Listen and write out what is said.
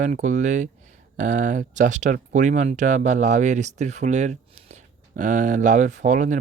করলে চাষটার পরিমাণটা বা লাউয়ের স্ত্রী ফুলের লাউয়ের ফলনের।